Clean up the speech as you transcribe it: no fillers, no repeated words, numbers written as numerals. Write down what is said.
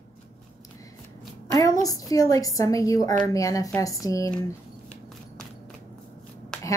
I almost feel like some of you are manifesting